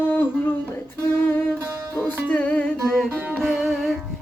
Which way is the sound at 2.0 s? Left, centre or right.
Left.